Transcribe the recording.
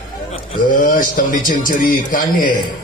Geus tong diceungceurikan ye.